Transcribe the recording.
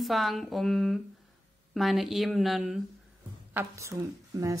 Umfang, um meine Ebenen abzumessen.